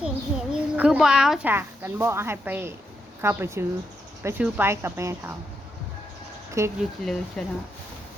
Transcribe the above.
แข็งๆ อยู่ คือบ่เอาซะ กันบ่เอาให้ไป เข้าไปซื้อ ไปซื้อไปกับแม่เขา เค้กอยู่เลยเชียวนะ